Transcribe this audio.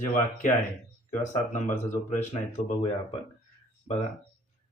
जे वाक्य आहे किंवा 7 नंबरचा जो प्रश्न आहे तो बघूया आपण. बघा.